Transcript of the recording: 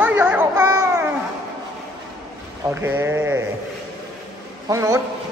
อย่าให้ออกมา โอเค ห้องนู้น